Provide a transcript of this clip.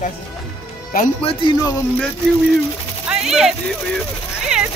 Ka m kweta inu onwe m meti iwu iwu. Ihe.